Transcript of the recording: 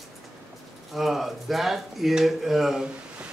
That is.